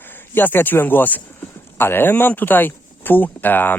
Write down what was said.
Ja straciłem głos, ale mam tutaj pół.